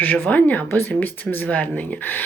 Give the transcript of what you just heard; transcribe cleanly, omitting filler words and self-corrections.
Проживання або за місцем звернення.